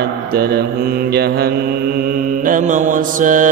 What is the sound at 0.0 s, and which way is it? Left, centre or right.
Mantra, right.